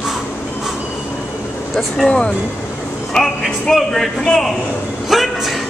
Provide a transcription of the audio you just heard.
That's one. Up, explode, Greg, come on. Hut!